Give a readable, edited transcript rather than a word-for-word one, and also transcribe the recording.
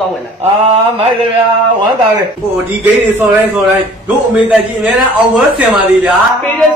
သွားဝင်လိုက် အာမိုက်တယ်ဗျာဝမ်းသာတယ်ဟိုဒီဂိမ်းတွေဆော်တိုင်းဆော်တိုင်းတို့အမေတက်ကြီးအများနဲ့အောင်ပွဲဆင်ပါသေးဗျာ။ ပေးတဲ့။